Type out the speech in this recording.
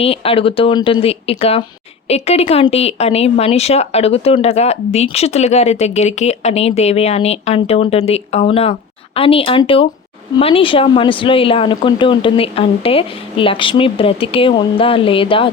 అడుగుతూ ఉంటుంది. ఇక ఎక్కడికాంటీ అని మనీష అడుగుతుండగా దీక్షితులు గారి దగ్గరికి అని దేవయాని అంటూ ఉంటుంది. అవునా అని అంటూ మనీష మనసులో ఇలా అనుకుంటూ ఉంటుంది. అంటే లక్ష్మి బ్రతికే ఉందా లేదా?